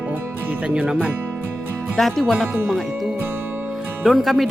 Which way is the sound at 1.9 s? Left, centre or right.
Centre.